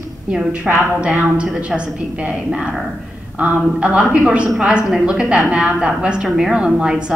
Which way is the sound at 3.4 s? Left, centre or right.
Right.